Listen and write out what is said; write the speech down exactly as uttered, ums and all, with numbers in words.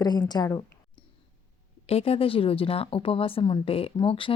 గ్రహించాడు. ఏకాదశి రోజున ఉపవాసం ఉంటే మోక్ష.